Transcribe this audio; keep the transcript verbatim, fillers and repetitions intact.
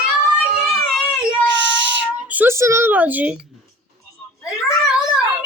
Susun oğlum azıcık. Oğlum.